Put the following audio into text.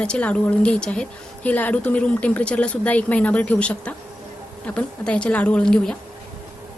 याचे लाडू वळून घ्यायचे आहेत. हे लाडू तुम्ही रूम टेम्परेचरला सुद्धा एक महिनाभर ठेवू शकता. आपण आता याचे लाडू वळून घेऊया.